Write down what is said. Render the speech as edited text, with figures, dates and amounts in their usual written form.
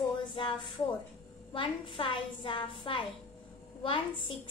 4 za 4, 1 5 za 5, 1 6.